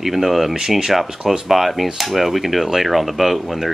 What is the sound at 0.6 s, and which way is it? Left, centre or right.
Speech, centre.